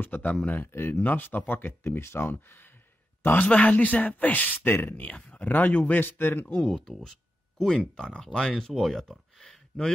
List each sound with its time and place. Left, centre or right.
0.0 s speech: left
3.2 s a sound: left
3.4 s speech: centre
6.6 s speech: centre